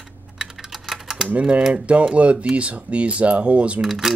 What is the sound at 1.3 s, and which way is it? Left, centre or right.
Speech, right.